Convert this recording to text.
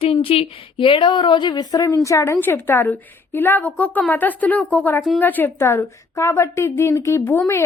7వ రోజు విశ్రమించాడని చెప్తారు. ఇలా ఒక్కొక్క మతస్థులు ఒక్కొక్క రకంగా చెప్తారు. కాబట్టి దీనికి భూమి.